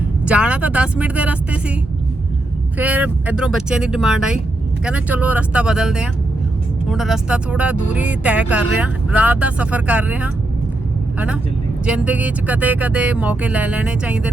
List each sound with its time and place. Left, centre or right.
0.3 s speech: centre
2.7 s speech: centre
11.9 s speech: centre